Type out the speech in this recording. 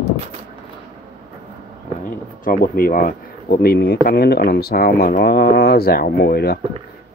Đấy, cho bột mì vào. Bột mì mình căn cái lượng làm sao mà nó dẻo mồi được.